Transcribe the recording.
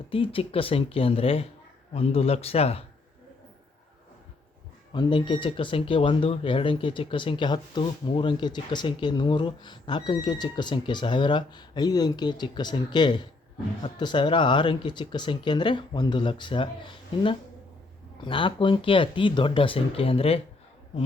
ಅತಿ ಚಿಕ್ಕ ಸಂಖ್ಯೆ ಅಂದರೆ 1 ಲಕ್ಷ. ಒಂದು ಅಂಕೆ ಚಿಕ್ಕ ಸಂಖ್ಯೆ 1, ಎರಡು ಅಂಕೆ ಚಿಕ್ಕ ಸಂಖ್ಯೆ 10, ಮೂರು ಅಂಕೆ ಚಿಕ್ಕ ಸಂಖ್ಯೆ 100, ನಾಲ್ಕು ಅಂಕೆ ಚಿಕ್ಕ ಸಂಖ್ಯೆ 1000, ಐದು ಅಂಕೆ ಚಿಕ್ಕ ಸಂಖ್ಯೆ 10,000, ಆರು ಅಂಕೆ ಚಿಕ್ಕ ಸಂಖ್ಯೆ ಅಂದರೆ 1 ಲಕ್ಷ. ಇನ್ನು ನಾಲ್ಕು ಅಂಕೆ ಅತಿ ದೊಡ್ಡ ಸಂಖ್ಯೆ ಅಂದರೆ.